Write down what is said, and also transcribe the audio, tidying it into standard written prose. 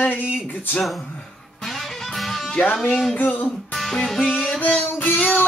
行くぞ。ジャミング with.